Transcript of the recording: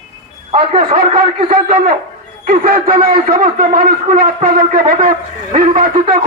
আজকে সরকার কিসের জন্য এই সমস্ত মানুষগুলো আপনাদেরকে ভোটে নির্বাচিত?